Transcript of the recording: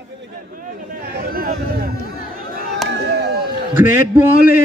Great bowling.